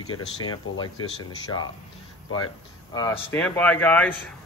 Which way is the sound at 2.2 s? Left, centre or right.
Left.